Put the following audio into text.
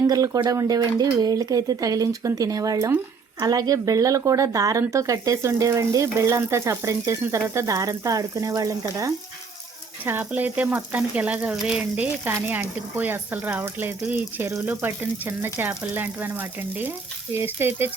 కూడా ఉండేవండి, వేళ్ళకైతే తగిలించుకుని తినేవాళ్ళం. అలాగే బిళ్ళలు కూడా దారంతో కట్టేసి ఉండేవండి. బిళ్ళంతా చప్పరించేసిన తర్వాత దారంతో ఆడుకునేవాళ్ళం కదా. చేపలు అయితే మొత్తానికి ఎలాగ అవేయండి, కానీ అంటుకుపోయి అస్సలు రావట్లేదు. ఈ చెరువులో పట్టిన చిన్న చేపలు లాంటివి అనమాట అండి. టేస్ట్ అయితే.